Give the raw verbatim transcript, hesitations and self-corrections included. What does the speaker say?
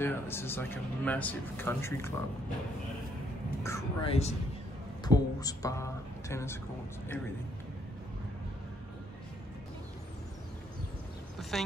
Yeah, this is like a massive country club. Crazy. Pool, spa, tennis courts, everything. The thing.